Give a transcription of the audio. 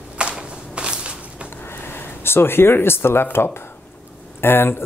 So here is the laptop, and